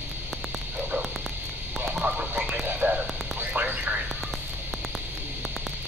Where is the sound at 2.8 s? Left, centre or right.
Right.